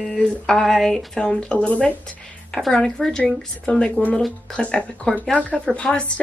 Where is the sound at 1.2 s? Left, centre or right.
Left.